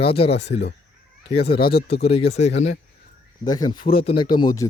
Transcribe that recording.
রাজারা ছিল, ঠিক আছে, রাজত্ব করে গেছে এখানে। দেখেন পুরাতন একটা মসজিদ।